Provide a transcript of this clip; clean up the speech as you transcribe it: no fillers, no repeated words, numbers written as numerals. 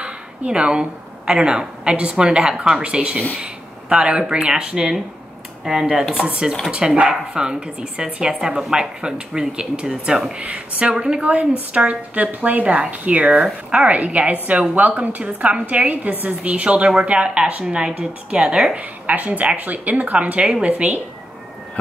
You know, I don't know. I just wanted to have a conversation. Thought I would bring Ashton in, and this is his pretend microphone because he says he has to have a microphone to really get into the zone. So we're gonna go ahead and start the playback here. All right, you guys, so welcome to this commentary. This is the shoulder workout Ashton and I did together. Ashton's actually in the commentary with me.